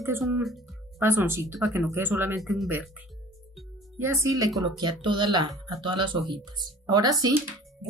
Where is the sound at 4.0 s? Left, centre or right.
Centre.